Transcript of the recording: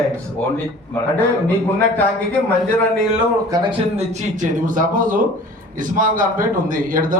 Only అంటే నీకున్న ట్యాంక్కి మంజీరా నీళ్ళు కనెక్షన్ తెచ్చి ఇచ్చేది. ఇప్పుడు సపోజ్ ఇస్మాయిల్ ఖాన్పేట ఉంది, ఎడద.